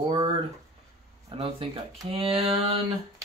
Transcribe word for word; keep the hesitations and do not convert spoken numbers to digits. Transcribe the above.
Board. I don't think I can.